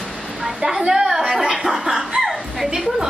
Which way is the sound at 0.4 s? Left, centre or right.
Centre.